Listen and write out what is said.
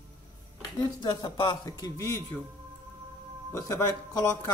Dentro dessa pasta aqui, vídeo, você vai colocar.